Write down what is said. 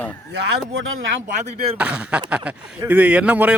யார் போட்டாலும் நான் பார்த்துக்கிட்டே இருப்பேன். இது என்ன முறையில்?